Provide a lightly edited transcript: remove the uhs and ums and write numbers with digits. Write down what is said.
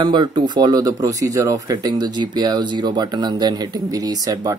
Remember to follow the procedure of hitting the GPIO0 button and then hitting the reset button.